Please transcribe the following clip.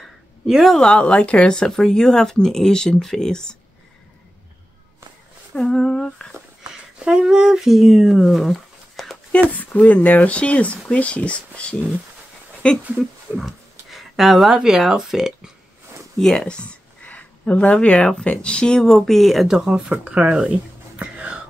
You're a lot like her, except for you have an Asian face. Oh, I love you. Yes, squid. No, she is squishy, squishy. I love your outfit. Yes. I love your outfit. She will be a doll for Carly.